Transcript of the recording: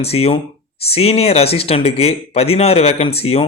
வேக்கன்சியும், senior அசிஸ்டண்ட்டுக்கு 16 வேக்கன்சியும்.